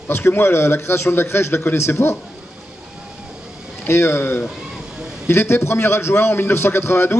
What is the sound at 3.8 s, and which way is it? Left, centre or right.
A man's voice, left.